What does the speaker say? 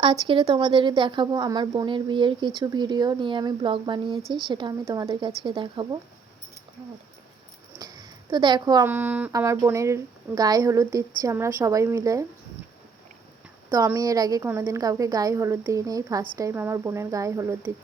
আজকের তোমাদের দেখাবো আমার বোনের বিয়ের কিছু ভিডিও নিয়ে আমি ব্লগ বানিয়েছি, সেটা আমি তোমাদের কাছে দেখাবো। তো দেখো আমার বোনের গায়ে হলুদ দিচ্ছি আমরা সবাই মিলে। তো আমি এর আগে কোনোদিন কাউকে গায়ে হলুদ দিইনি, এই ফার্স্ট টাইম আমার বোনের গায়ে হলুদ দিচ্ছি।